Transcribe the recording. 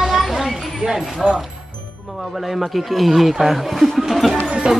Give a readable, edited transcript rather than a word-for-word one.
Yan, oh. Mawawala yung makikiihi ka.